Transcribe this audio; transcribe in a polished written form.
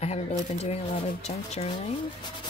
I haven't really been doing a lot of junk journaling.